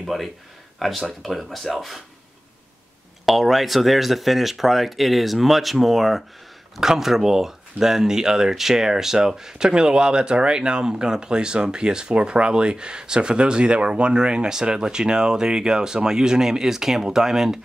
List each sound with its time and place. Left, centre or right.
0.0 s a man's voice: centre
3.3 s speech: centre